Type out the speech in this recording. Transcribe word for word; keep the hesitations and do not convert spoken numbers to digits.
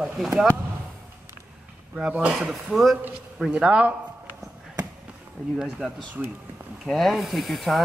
I kick up, grab onto the foot, bring it out, and you guys got the sweep. Okay, take your time.